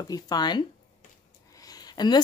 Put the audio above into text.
Would be fun. And this